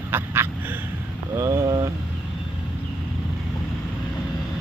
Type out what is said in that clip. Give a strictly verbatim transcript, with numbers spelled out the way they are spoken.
Uh.